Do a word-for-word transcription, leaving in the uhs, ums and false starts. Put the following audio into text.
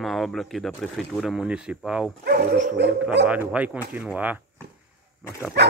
Uma obra aqui da Prefeitura Municipal de Uruçuí, o trabalho vai continuar. Mostrar para